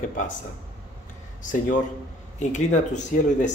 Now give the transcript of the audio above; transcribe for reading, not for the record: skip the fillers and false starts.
Que pasa. Señor, inclina tu cielo y